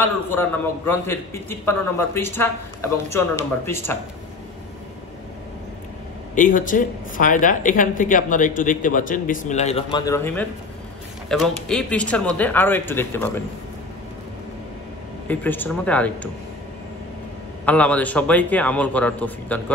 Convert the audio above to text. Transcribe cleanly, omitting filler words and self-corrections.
কোরআন নামক গ্রন্থের 53 নম্বর পৃষ্ঠা এবং 54 নম্বর পৃষ্ঠা। এই হচ্ছে ফায়দা। এখান থেকে আপনারা একটু দেখতে পাচ্ছেন বিসমিল্লাহির রহমানির রহিমের, এবং এই পৃষ্ঠার মধ্যে আরো একটু দেখতে পাবেন, এই পৃষ্ঠার মধ্যে আরেকটু। আল্লাহ আমাদের সবাইকে আমল করার তৌফিক দান করেন।